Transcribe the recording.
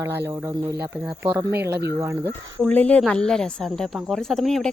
അലോഡൊന്നുമില്ല. അപ്പോൾ പുറമേയുള്ള വ്യൂ ആണിത്. ഉള്ളിൽ നല്ല രസമുണ്ട്. അപ്പം കുറേ സത്യം ഇവിടെ.